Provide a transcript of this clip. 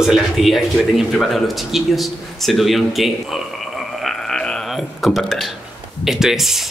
Entonces las actividades que me tenían preparados los chiquillos se tuvieron que compactar. Esto es.